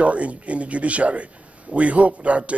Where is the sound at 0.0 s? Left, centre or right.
Right.